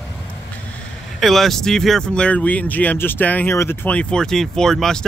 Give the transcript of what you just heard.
Hey Les, Steve here from Laird Wheaton GM, just down here with the 2014 Ford Mustang.